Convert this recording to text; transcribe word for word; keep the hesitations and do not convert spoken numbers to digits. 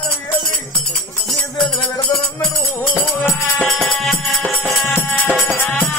నీ చేతులు పెడతానన్నాడు.